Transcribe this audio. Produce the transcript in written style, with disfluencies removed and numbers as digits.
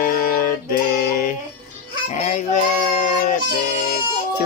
Birthday, Happy birthday.